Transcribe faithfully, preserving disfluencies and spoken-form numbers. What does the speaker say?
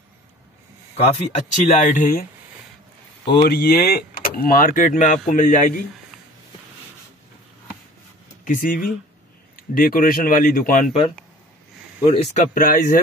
काफ़ी अच्छी लाइट है ये, और ये मार्केट में आपको मिल जाएगी किसी भी डेकोरेशन वाली दुकान पर। और इसका प्राइस है।